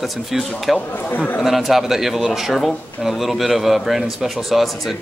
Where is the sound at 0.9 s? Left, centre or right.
Left.